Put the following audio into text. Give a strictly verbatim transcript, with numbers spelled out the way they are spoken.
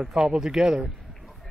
Cobbled together.